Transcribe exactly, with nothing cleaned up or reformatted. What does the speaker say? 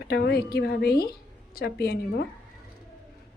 এটাও একইভাবেই চাপিয়ে নিব।